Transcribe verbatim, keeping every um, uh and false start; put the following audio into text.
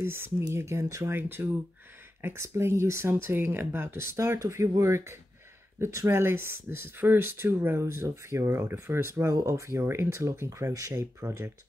This is me again trying to explain you something about the start of your work, the trellis. This is the first two rows of your, or the first row of your interlocking crochet project.